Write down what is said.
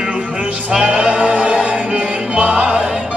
His hand in mine.